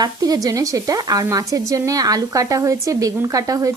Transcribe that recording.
রাত্রিরের জন্য সেটা। আর মাছের জন্য আলু কাটা হয়েছে, বেগুন কাটা হয়েছে।